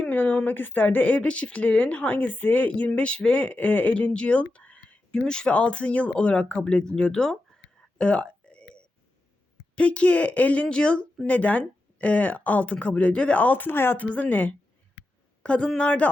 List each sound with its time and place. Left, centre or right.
0.1 s a sound: left
0.4 s a woman's voice: left
5.1 s a woman's voice: centre
7.9 s a sound: left
9.7 s a woman's voice: left
11.3 s a woman's voice: left
13.4 s speech: left
14.0 s a woman's voice: left